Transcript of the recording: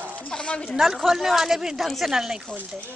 नल खोलने वाले भी ढंग से नल नहीं खोलते।